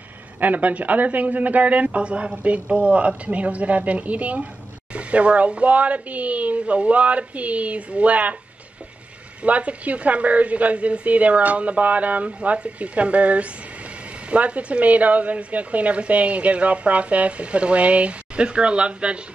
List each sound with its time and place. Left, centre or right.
0.4 s speech: right
9.4 s speech: right
12.3 s speech: right